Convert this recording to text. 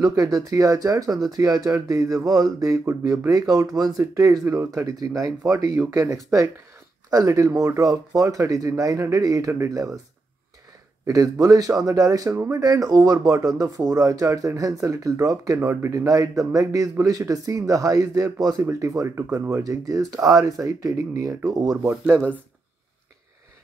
Look at the 3-hour charts. On the 3-hour chart, there is a wall. There could be a breakout. Once it trades below 33,940, you can expect a little more drop for 33,900, 800 levels. It is bullish on the directional movement and overbought on the 4-hour charts, and hence a little drop cannot be denied. The MACD is bullish. It has seen the highs there, possibility for it to converge exist. RSI trading near to overbought levels.